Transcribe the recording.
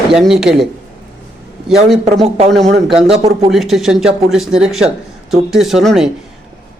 यांनी केले. यावेळी प्रमुख पाहुणे म्हणून गंगापूर पोलीस स्टेशनच्या पोलीस निरीक्षक तृप्ती सोनवणे.